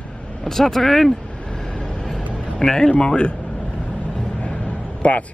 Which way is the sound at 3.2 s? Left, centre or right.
Left.